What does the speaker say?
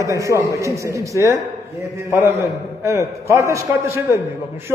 Şu anda kimse kimseye para vermiyor. Evet. Kardeş kardeşe vermiyor. Bakın şu.